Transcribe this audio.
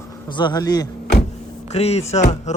Взагалі криється.